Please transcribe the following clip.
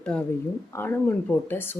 போட்டாவையும் அனுமன் போட்ட.